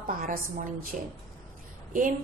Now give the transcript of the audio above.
પારસમણી છે. એમ.